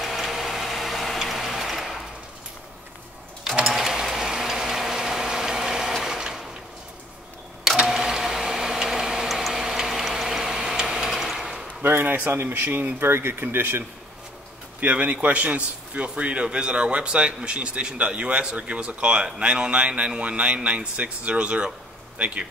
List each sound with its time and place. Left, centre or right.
0.0 s vehicle: centre
3.6 s tick-tock: centre
6.0 s sewing machine: centre
7.7 s printer: centre
9.3 s tick-tock: centre
11.8 s a sound: right
12.3 s speech: right
12.6 s a man's voice: right
13.0 s speech: right
14.8 s a man's voice: right